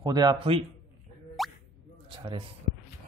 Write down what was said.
고대야 V. 잘했어.